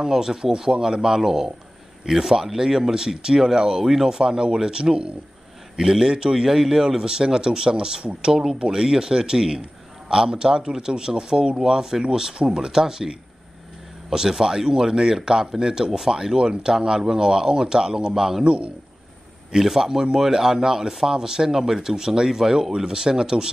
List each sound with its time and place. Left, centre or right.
0.0 s speech: centre
4.2 s speech: right
5.8 s speech: centre
7.1 s speech: right
8.0 s speech: right
8.3 s speech: right
14.1 s speech: centre
18.4 s speech: right
19.5 s speech: centre